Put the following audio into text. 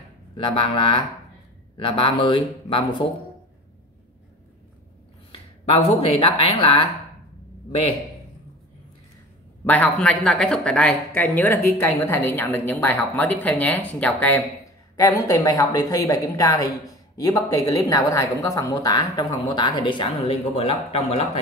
Là bằng là 30 phút. 30 phút thì đáp án là B. Bài học hôm nay chúng ta kết thúc tại đây. Các em nhớ đăng ký kênh của thầy để nhận được những bài học mới tiếp theo nhé. Xin chào các em. Các em muốn tìm bài học, đề thi, bài kiểm tra thì dưới bất kỳ clip nào của thầy cũng có phần mô tả. Trong phần mô tả thì để sẵn đường link của blog. Trong blog thầy.